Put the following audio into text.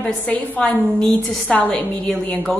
But say if I need to style it immediately and go